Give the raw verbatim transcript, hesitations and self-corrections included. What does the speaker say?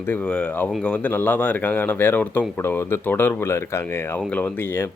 வந்து அவங்க வந்து நல்லா தான் இருக்காங்க, ஆனால் வேறு ஒருத்தவங்க கூட வந்து தொடர்பில் இருக்காங்க, அவங்கள வந்து ஏன்.